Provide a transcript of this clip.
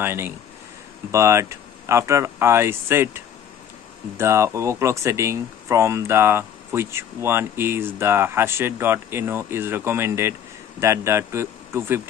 Mining. But after I set the overclock setting from the which one is the hashrate.no is recommended that the 250